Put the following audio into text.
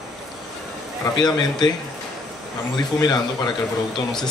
Rápidamente vamos difuminando para que el producto no se